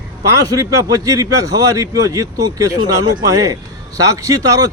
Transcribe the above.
5 રૂપિયા, 25 રૂપિયા, 1.25 રૂપિયો જીત તું કેસુ નાનું પાસે સાક્ષી તારો.